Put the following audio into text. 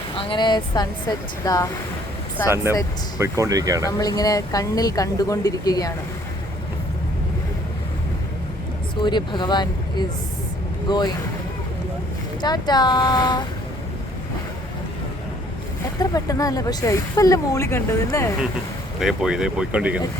അങ്ങനെ സൺസെറ്റ് ദാ. Sun sunset പോയിക്കൊണ്ടിരിക്കുകയാണ്. നമ്മളിങ്ങനെ കണ്ണിൽ കണ്ടുകൊണ്ടിരിക്കുകയാണ്. സൂര്യഭഗവാൻ is going. Tata. എത്ര പെട്ടെന്നല്ലേ, പക്ഷെ ഇപ്പല്ലേ മോളി കണ്ടതല്ലേ? ദേ പോയി, ദേ പോയിക്കൊണ്ടിരിക്കുന്നു.